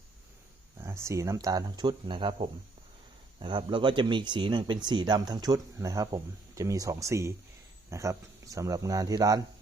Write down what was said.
สีน้ำตาลทั้งชุดนะครับผม นะครับแล้วก็จะมีอีกสีหนึ่งเป็นสีดำทั้งชุดนะครับผมจะมี2สี นะครับสำหรับงานที่ร้าน